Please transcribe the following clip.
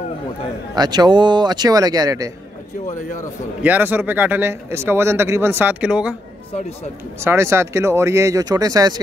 अच्छा, वो अच्छे वाला क्या रेट है? अच्छे वाला 1100 रुपये। 1100 रुपये कार्टन है। इसका वज़न तकरीबन 7 किलो होगा, 7.5 किलो। 7.5 किलो। और ये जो छोटे साइज़ के।